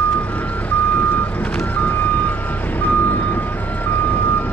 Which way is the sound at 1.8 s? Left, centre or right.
Left.